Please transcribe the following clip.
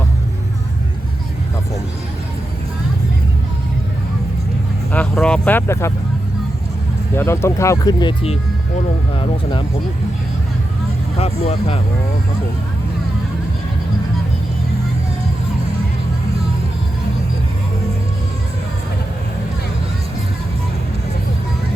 ครับผม อ่ะรอแป๊บนะครับ เดี๋ยวน้องต้นข้าวขึ้นเวทีโอ้ลงสนามผม ภาพมัวค่ะโอ้ครับผม